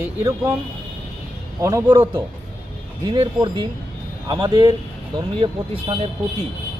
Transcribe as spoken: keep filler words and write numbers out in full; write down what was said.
এরকম অনবরত দিনের পর দিন আমাদের ধর্মীয় প্রতিষ্ঠানের প্রতি।